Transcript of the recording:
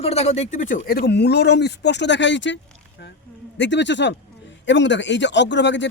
করে দেখো, দেখতে পেয়েছো? এই দেখো মূলরোম স্পষ্ট দেখা যাচ্ছে, দেখতে পেয়েছো সব? এবং দেখো এই যে অগ্রভাগে যে